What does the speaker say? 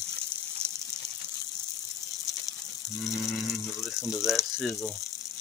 Listen to that sizzle.